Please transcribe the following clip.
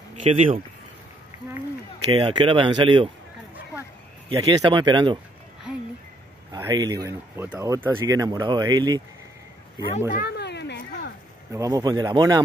¿Qué dijo? ¿Que a qué hora han salido? A las 4. ¿Y a quién estamos esperando? A Hailey. A Hailey, bueno. JJ sigue enamorado de Hailey. Y vamos, nos vamos con la mona.